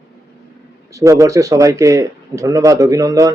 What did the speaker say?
শুভবর্ষে সবাইকে ধন্যবাদ, অভিনন্দন।